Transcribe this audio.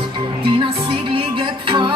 Dina sigligek.